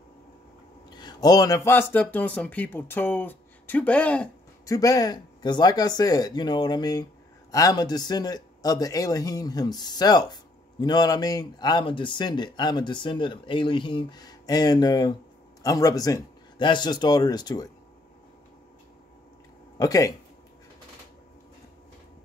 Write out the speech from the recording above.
Oh, and if I stepped on some people's toes, too bad. Too bad. Because like I said, you know what I mean? I'm a descendant of the Elohim himself. You know what I mean? I'm a descendant. I'm a descendant of Elohim, and I'm representing. That's just all there is to it. Okay.